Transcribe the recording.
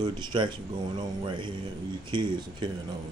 Little distraction going on right here with these kids and carrying on.